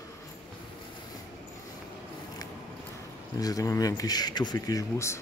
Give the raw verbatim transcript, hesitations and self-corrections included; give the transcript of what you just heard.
Nézzétek meg, milyen kis csufi kis busz.